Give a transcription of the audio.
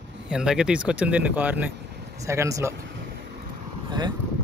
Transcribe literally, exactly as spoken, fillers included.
ఇందాకే తీసుకొచ్చింది దీన్ని కారుని సెకండ్స్లో.